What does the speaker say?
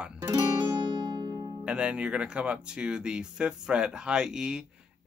And then you're going to come up to the 5th fret high E.